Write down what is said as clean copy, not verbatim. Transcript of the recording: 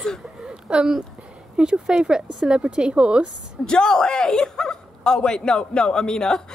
Who's your favourite celebrity horse? Joey! Oh wait, no, no, Amina.